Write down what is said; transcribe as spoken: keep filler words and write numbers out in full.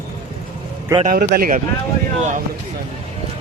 Plot आवरत आले का आपले? हो.